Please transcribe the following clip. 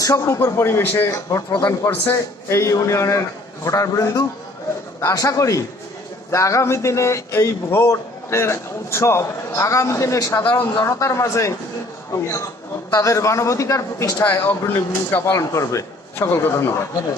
উৎসবমুখর পরিবেশে ভোট প্রদান করছে এই ইউনিয়নের ভোটারবৃন্দ। আশা করি যে আগামী দিনে এই ভোটের উৎসব আগামী দিনে সাধারণ জনতার মাঝে তাদের মানবাধিকার প্রতিষ্ঠায় অগ্রণী ভূমিকা পালন করবে। সকলকে ধন্যবাদ।